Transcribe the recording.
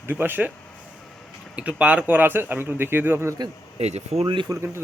দুই পাশে একটু পার করা আছে, আমি একটু দেখিয়ে দিব আপনাদেরকে। এই যে ফুললি ফুল কিন্তু।